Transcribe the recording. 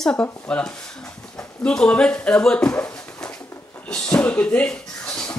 Sympa. Voilà. Donc on va mettre la boîte sur le côté.